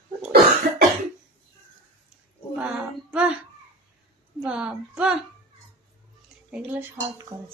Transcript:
বাবা বাবা, এগুলো শর্ট করা।